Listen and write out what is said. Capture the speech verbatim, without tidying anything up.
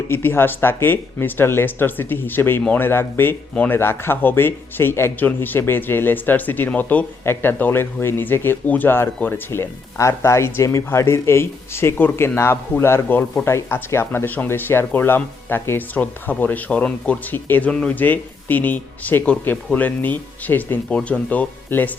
ইতিহাস তাকে mister Leicester city হিসেবেই মনে রাখবে, মনে রাখা হবে সেই একজন হিসেবে যে লেস্টার সিটির মতো একটা দলের হয়ে নিজেকে উজাড় করেছিলেন। আর তাই জেমি ভার্ডির এই শেকড়কে না ভুলার গল্পটাই আজকে আপনাদের সঙ্গে শেয়ার করলাম। তাকে শ্রদ্ধা ভরে স্মরণ করছি এজন্যই যে তিনি শেকড়কে ভোলেননি শেষ দিন পর্যন্ত। লেস্টার।